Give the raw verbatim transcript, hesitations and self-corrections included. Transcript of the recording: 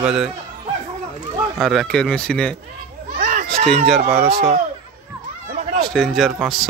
বাজায়। আর র্যাকের মেশিনে স্ট্রেঞ্জার বারোশো, স্ট্রেঞ্জার পাঁচশো।